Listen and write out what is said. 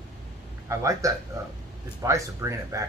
I like that advice of bringing it back.